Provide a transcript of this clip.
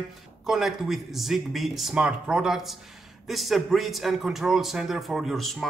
Connect with Zigbee smart products. This is a bridge and control center for your smart.